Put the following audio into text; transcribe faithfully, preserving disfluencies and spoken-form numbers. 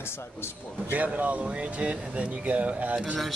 Side with support. You have it all oriented, and then you go add. And then.